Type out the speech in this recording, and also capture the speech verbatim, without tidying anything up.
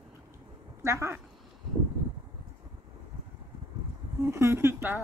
That hot. That.